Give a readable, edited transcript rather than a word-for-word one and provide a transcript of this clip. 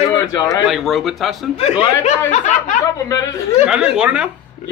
All right? Like Robitussin? Go ahead, try a couple minutes. Can I drink water now?